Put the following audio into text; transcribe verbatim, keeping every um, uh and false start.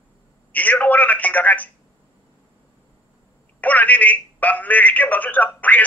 Ye wana na Kingakati. Mpo na nini Baaméricain bazotia?